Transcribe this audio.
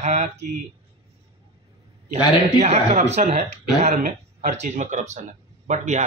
हाँ कि यहाँ गारंटी क्या है? करप्शन है बिहार में, हर चीज में करप्शन है, बट बिहार।